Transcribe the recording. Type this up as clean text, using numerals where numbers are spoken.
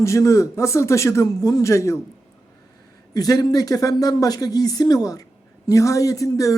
Nasıl taşıdım bunca yıl? Üzerimde kefenden başka giysi mi var? Nihayetinde.